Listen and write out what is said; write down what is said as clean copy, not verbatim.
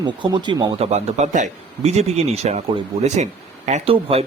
মুখ্যমন্ত্রী মমতা বন্দ্যোপাধ্যায় বিজেপিকে নিশানা করে বলেছেন, এত ভয়।